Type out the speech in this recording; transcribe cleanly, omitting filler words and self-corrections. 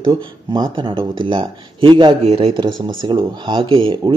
ಮಾತನಾಡುವುದಿಲ್ಲ. ಹೀಗಾಗಿ ರೈತರ ಸಮಸ್ಯೆಗಳು ಹಾಗೆಯೇ.